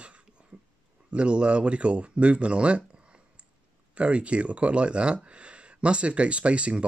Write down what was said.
Little, what do you call, movement on it. Very cute. I quite like that. Massive gate spacing.